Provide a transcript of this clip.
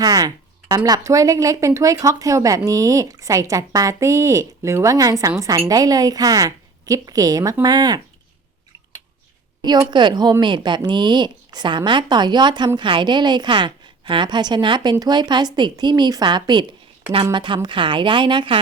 ค่ะสำหรับถ้วยเล็กๆ เป็นถ้วยค็อกเทลแบบนี้ ใส่จัดปาร์ตี้ หรือว่างานสังสรรค์ได้เลยค่ะ กิ๊บเก๋มากๆ โยเกิร์ตโฮมเมดแบบนี้ สามารถต่อยอดทำขายได้เลยค่ะ หาภาชนะเป็นถ้วยพลาสติกที่มีฝาปิดนำมาทำขายได้นะคะ